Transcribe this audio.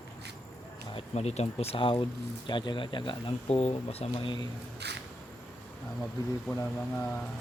Kahit maliit lang po sahod, tiyaga-tiyaga lang po, basta may mabili po ng mga.